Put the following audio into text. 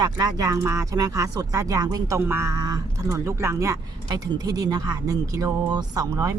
จากลาดยางมาใช่ไหมคะ สุดลาดยางวิ่งตรงมาถนนลูกรังเนี่ยไปถึงที่ดินนะคะ1 กิโล200